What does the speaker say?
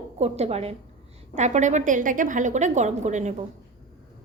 করতে পারেন। তারপরে এবার তেলটাকে ভালো করে গরম করে নেব।